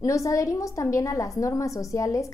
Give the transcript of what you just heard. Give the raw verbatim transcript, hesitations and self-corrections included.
Nos adherimos también a las normas sociales.